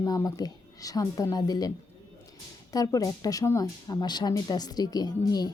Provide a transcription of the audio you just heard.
আমাকে সান্ত্বনা দিলেন। তারপর একটা সময় আমার স্বামী তার স্ত্রীকে নিয়ে।